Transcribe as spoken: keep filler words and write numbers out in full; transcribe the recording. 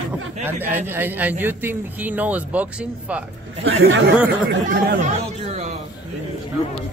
And, and, and, and you think he knows boxing? Fuck. Build your, uh,